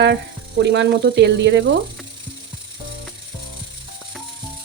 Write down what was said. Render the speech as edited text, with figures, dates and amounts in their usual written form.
আর পরিমাণ মতো তেল দিয়ে দেব।